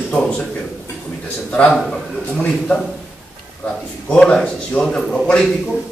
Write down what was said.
Entonces, que el Comité Central del Partido Comunista ratificó la decisión del Buró Político.